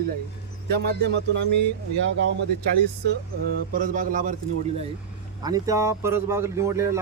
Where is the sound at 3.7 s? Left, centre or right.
Right.